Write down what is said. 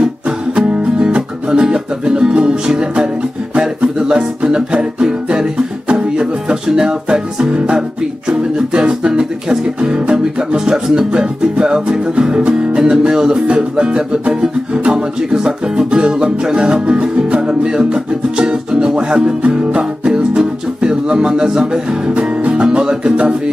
Fuck up on a yacht, I've been a pool, she the addict. Addict for the life, in a paddock, big daddy. Have you ever felt Chanel faggots? I be dripping to death, I need the casket. And we got more straps in the web, deep out, take 'em. In the middle of the field, like Deborah Beckham. All my jiggers locked up for real, I'm trying to help 'em. Got a meal, got me the chills, don't know what happened. Pop pills, do what you feel, I'm on that zombie. I'm more like Gaddafi.